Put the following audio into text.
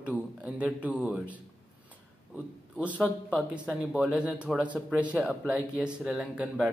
2 in their 2 overs. उस वक्त Pakistani bowlers ने थोड़ा सा प्रेशर अप्लाई किया श्रीलंकन।